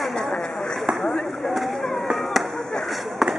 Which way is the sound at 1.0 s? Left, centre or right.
Centre.